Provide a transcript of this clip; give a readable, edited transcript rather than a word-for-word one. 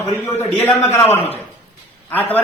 ફરી ગયો હોય તો ડીએલઆરમાં કરાવવાનો છે. આ તમારે.